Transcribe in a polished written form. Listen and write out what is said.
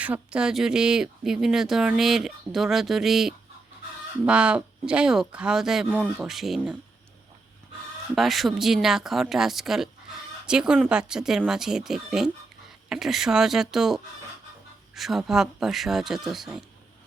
সপ্তাহ জুড়ে বিভিন্ন ধরনের দৌড়াদৌড়ি বা যাই হোক, খাওয়া দাওয়ায় মন বসেই না, বা সবজি না খাওয়াটা আজকাল যে কোনো বাচ্চাদের মাঝে দেখবেন একটা সহজাত স্বভাব বা সহজাত সাইন।